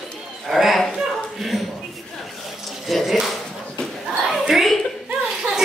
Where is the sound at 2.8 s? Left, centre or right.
Centre.